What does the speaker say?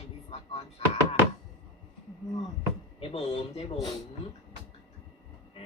วิศวกรค่ะ เจ๊บุ๋มเจ๊บุ๋ม